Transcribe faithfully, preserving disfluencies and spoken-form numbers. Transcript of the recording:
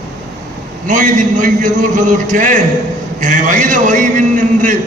நொய்தின் நொய்ய நூல்களுற்றேன் என்னை வைத வைவின் என்று.